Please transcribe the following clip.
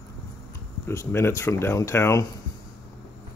Just minutes from downtown.